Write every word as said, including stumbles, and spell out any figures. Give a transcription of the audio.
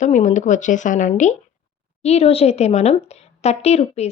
మీ ముందుకు వచ్చేసానండి. ఈరోజైతే మనం థర్టీ రూపీస్.